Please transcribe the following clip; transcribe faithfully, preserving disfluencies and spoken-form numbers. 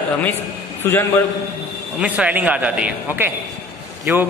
Means सूजन, means swelling आ जाती है। ओके, जो।